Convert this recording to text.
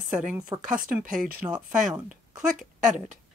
Setting for custom page not found. Click Edit.